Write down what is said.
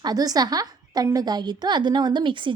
ಅದು ಸಹ ತಣ್ಣಗಾಗಿತ್ತು. ಅದನ್ನು ಒಂದು ಮಿಕ್ಸಿ.